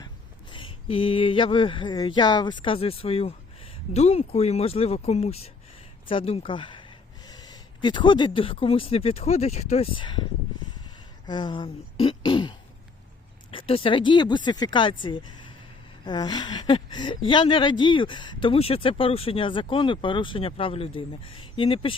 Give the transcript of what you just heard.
І я висказую свою думку, і, можливо, комусь ця думка підходить, комусь не підходить, хтось радіє бусифікації. Я не радію, тому що це порушення закону, порушення прав людини. І не пишіть.